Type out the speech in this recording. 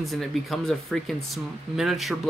and it becomes a freaking miniature.